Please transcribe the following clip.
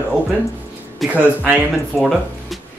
Open because I am in Florida.